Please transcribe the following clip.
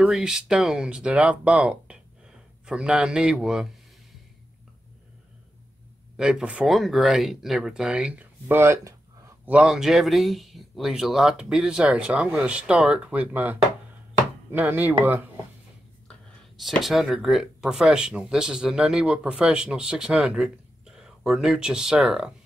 Three stones that I've bought from Naniwa, they perform great and everything, but longevity leaves a lot to be desired. So I'm going to start with my Naniwa 600 grit professional. This is the Naniwa Professional 600 or New Chasera.